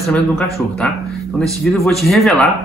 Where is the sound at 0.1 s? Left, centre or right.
Centre.